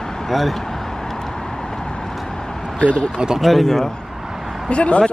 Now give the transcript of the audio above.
Allez. Pedro, attends, je passe derrière. Mais ça.